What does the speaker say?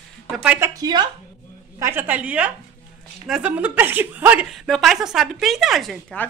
Meu pai tá aqui, ó. Kátia tá ali, ó. Nós vamos no Pesque Pague. Meu pai só sabe peidar, gente.